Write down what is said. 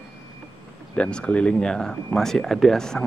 Dan sekelilingnya masih ada